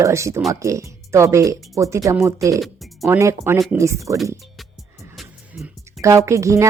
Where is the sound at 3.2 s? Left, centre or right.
Right.